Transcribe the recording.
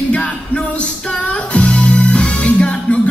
Got no style, ain't got no.